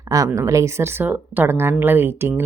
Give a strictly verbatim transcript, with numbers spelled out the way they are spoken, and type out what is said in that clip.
Laser show തുടങ്ങാനുള്ള വെയിറ്റിംഗിൽ.